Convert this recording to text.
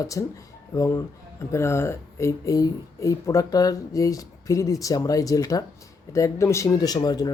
পাচ্ছেন। এবং আপনারা এই এই এই প্রোডাক্টটার যে ফ্রি দিচ্ছি আমরা, এই জেলটা, এটা একদমই সীমিত সময়ের জন্য।